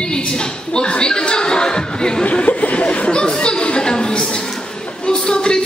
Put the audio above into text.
Примите. Вот видите, у кого проблемы. Ну, сколько вы там есть? Ну, 130.